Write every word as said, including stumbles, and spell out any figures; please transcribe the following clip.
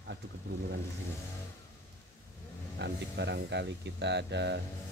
Adu keberuntungan di sini. Nanti barangkali kita ada.